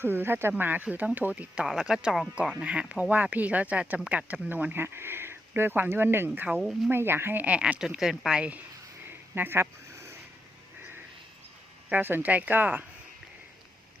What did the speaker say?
คือถ้าจะมาคือต้องโทรติดต่อแล้วก็จองก่อนนะฮะ เพราะว่าพี่เขาจะจำกัดจำนวนค่ะ ด้วยความที่ว่าหนึ่งเขาไม่อยากให้แออัดจนเกินไป นะครับ ก็สนใจก็